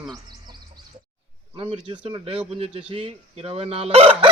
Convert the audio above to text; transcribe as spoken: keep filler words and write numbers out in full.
అన్న, మీరు చూస్తున్న డేగ పుంజు వచ్చేసి ఇరవై నాలుగు.